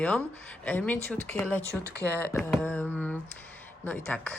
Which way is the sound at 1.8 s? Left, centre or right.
Left.